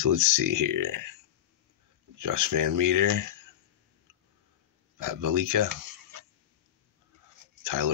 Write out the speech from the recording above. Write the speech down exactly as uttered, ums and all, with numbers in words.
So let's see here. Josh Van Meter, Pat Valaika, Tyler.